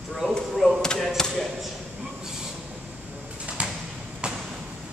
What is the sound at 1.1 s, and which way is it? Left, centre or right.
Speech, centre.